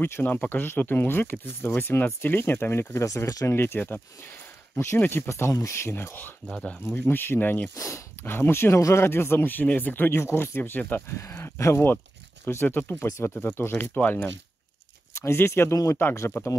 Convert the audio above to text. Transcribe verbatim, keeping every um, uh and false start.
Нам покажи, что ты мужик, и ты восемнадцатилетняя там, или когда совершеннолетие это. Мужчина типа стал мужчиной. Ох, да-да, мужчины они. Мужчина уже родился мужчиной, если кто не в курсе вообще-то. Вот. То есть это тупость вот это тоже ритуальная. Здесь, я думаю, так же, потому